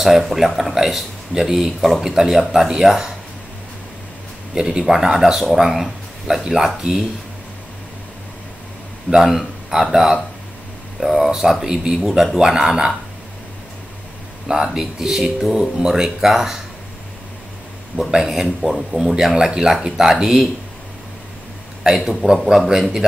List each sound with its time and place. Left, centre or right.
0.0 s speech: centre
4.6 s speech: centre
9.1 s speech: centre
14.5 s speech: centre
18.1 s speech: centre
21.8 s speech: centre